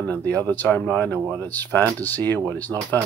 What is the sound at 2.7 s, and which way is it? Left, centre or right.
Speech, centre.